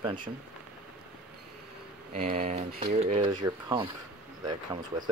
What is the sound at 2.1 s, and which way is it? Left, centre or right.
Speech, right.